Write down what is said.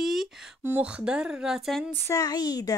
مخضرة سعيدة.